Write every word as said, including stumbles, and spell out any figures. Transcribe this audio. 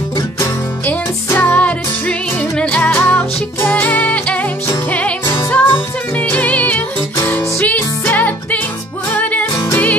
Inside a dream and out she came, she came to talk to me. She said things wouldn't be.